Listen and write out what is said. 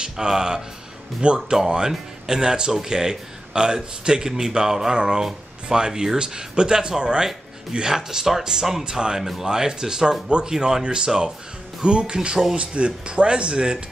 Worked on, and that's okay. It's taken me about, I don't know, 5 years, but that's all right. You have to start sometime in life to start working on yourself. Who controls the present?